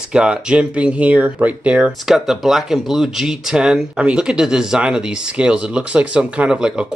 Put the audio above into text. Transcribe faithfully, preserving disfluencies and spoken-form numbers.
It's got jimping here, right there. It's got the black and blue G ten. I mean, look at the design of these scales. It looks like some kind of like a